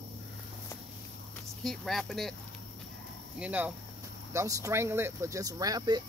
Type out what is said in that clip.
Just keep wrapping it, you know, don't strangle it, but just wrap it.